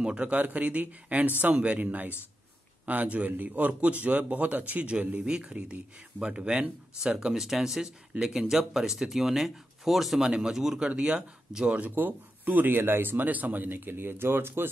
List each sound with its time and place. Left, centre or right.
0.0 s a man's voice: centre
0.3 s a man's voice: right
5.2 s speech: right
10.8 s speech: centre
11.7 s speech: right